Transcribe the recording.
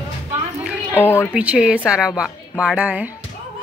और पीछे ये सारा बाड़ा है।